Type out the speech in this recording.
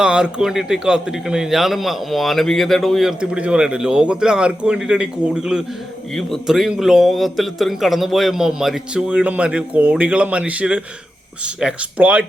ആർക്ക് വേണ്ടിയിട്ട് ഈ കാത്തിരിക്കണേ? ഞാൻ മാനവികതയുടെ ഉയർത്തിപ്പിടിച്ച് പറയട്ടെ, ലോകത്തിൽ ആർക്ക് വേണ്ടിയിട്ടാണ് ഈ കോടികൾ, ഈ ഇത്രയും ലോകത്തിൽ ഇത്രയും കടന്നുപോയ മരിച്ചു വീണ കോടികളെ മനുഷ്യർ എക്സ്പ്ലോയിറ്റ്.